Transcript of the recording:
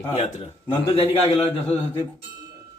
यात्रा. नंतर त्यांनी काय केलं, जसं जसं ते.